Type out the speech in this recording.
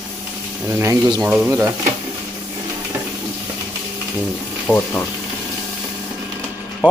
ಇದನ್ನು ಹೆಂಗೆ ಯೂಸ್ ಮಾಡೋದಂದ್ರೆ ಹಿಂಗೆ ಹೋತ್ ನೋಡ್ರಿ.